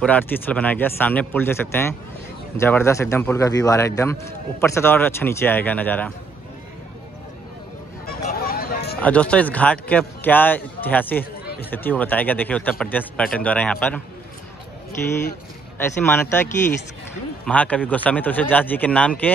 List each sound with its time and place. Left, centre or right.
0.0 s a man's voice: centre
8.2 s vehicle: left
9.0 s a man's voice: centre
15.8 s a man's voice: centre
17.5 s a man's voice: centre